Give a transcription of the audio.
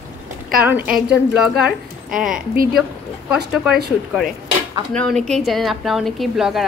কারণ একজন blogger video কষ্ট করে শ্যুট করে। আপনারা অনেকেই জানেন, আপনারা অনেকেই ব্লগার।